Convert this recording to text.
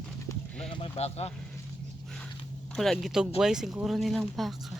Wala na may baka. Wala, gitugway siguro nilang baka.